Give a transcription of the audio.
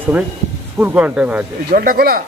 শ্রমিক school quarantine আছে। জলটা খোলা।